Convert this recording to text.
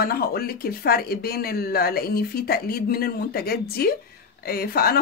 أنا هقول لك الفرق بين لأن في تقليد من المنتجات دي، فأنا.